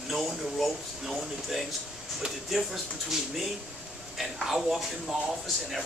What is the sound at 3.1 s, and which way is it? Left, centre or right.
A man's voice, centre.